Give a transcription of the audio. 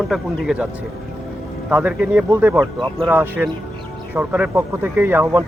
কোন দিকে যাচ্ছে, তাদেরকে নিয়ে বলতে পারতো আপনারা আসেন, সরকারের পক্ষ থেকেই আহ্বান।